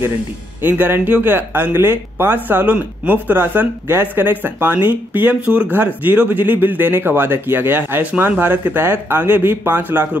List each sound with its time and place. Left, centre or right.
0.6 s speech: right